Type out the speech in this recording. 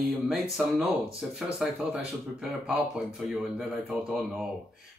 Made some notes. At first I thought I should prepare a PowerPoint for you, and then I thought, oh no.